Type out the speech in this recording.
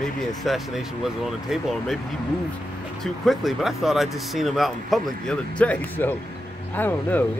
Maybe assassination wasn't on the table, or maybe he moved too quickly, but I thought I just seen him out in public the other day, so I don't know.